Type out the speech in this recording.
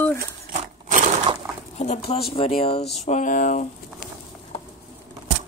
For the plush videos for now.